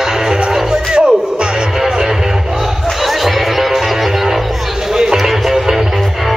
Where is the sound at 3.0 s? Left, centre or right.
Centre.